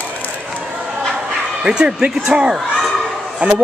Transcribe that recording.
Right there, big guitar. On the wall.